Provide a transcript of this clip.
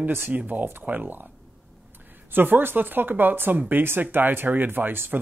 To see involved quite a lot. So first, let's talk about some basic dietary advice for